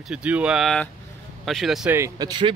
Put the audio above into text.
To do, how should I say, a tribute.